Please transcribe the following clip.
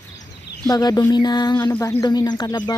Baga dumi ng ano ba, dumi ng kalabaw.